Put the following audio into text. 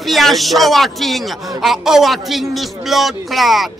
And shower thing, a our thing this bloodclaat.